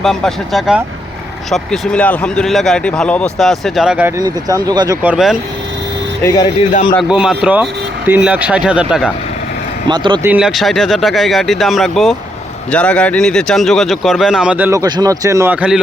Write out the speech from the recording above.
বাম পাশের চাকা, সব কিছু মিলে আলহামদুলিল্লাহ গাড়িটি ভালো অবস্থা আছে। যারা গাড়িটি নিতে চান যোগাযোগ করবেন। এই গাড়িটির দাম রাখবো মাত্র 3,60,000 টাকা। মাত্র 3,60,000 টাকা এই গাড়িটির দাম রাখবো। যারা গাড়িটি নিতে চান যোগাযোগ করবেন। আমাদের লোকেশন হচ্ছে নোয়াখালী।